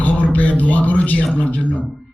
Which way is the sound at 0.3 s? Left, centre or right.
Left.